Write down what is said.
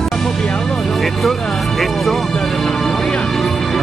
Esto.